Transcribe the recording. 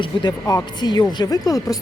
Буде в акції, його вже виклали. Просто.